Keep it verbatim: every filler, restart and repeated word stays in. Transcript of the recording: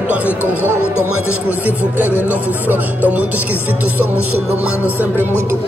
Tô com roll, tô mais exclusivo, quero um novo flow. Tô muito esquisito, sou muçulmano, sempre muito.